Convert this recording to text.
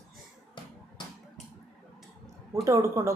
ಊಟ ಹುಡ್ಕೊಂಡು.